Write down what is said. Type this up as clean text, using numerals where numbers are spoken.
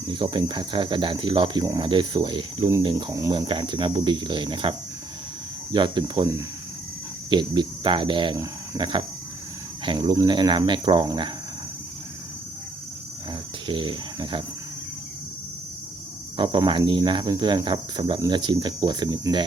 นี่ก็เป็นพระกระดานที่ล้อพิมพ์ออกมาได้สวยรุ่นหนึ่งของเมืองกาญจนบุรีเลยนะครับ ยอดขุนพล เกตบิดตาแดงนะครับ แห่งลุ่มแม่น้ำแม่กลองนะ โอเคนะครับ ก็ประมาณนี้นะเพื่อนๆครับสำหรับเนื้อชิ้นตะกั่วสนิมแดง